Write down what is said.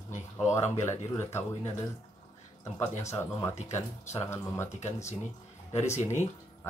Nih, kalau orang bela diri udah tahu ini ada tempat yang sangat mematikan, serangan mematikan di sini. Dari sini.